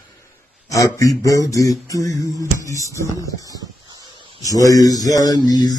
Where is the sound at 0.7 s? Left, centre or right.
Left.